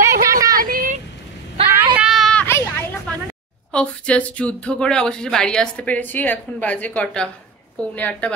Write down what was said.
Of, just যুদ্ধ করে অবশেষে বাড়ি আসতে পেরেছি। এখন বাজে কটা? 7:45।